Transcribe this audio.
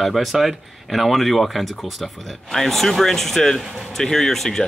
Side-by-side, and I want to do all kinds of cool stuff with it. I am super interested to hear your suggestions.